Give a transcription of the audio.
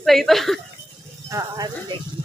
सही तो। हाँ।